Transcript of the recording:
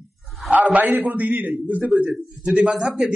আর বাইরে কোনো দিনই নেই। বুঝতে পেরেছেন? যদি মাযহাবকে